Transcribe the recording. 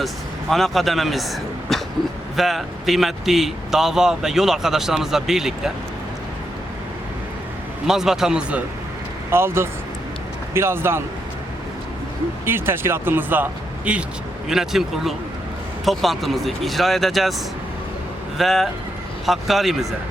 Ana kadememiz ve kıymetli dava ve yol arkadaşlarımızla birlikte mazbatamızı aldık. Birazdan il teşkilatımızda ilk yönetim kurulu toplantımızı icra edeceğiz ve Hakkari'mize.